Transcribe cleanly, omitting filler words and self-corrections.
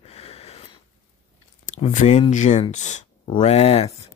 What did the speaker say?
Vengeance, wrath.